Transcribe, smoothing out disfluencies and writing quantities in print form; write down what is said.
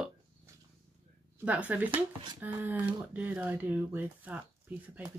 That's everything. What did I do with that piece of paper?